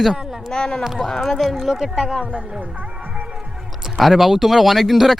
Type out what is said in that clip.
যাও। না না না, আমাদের লোকের টাকা আমরা নেই। আরে বাবু, তোমরা অনেকদিন ধরে।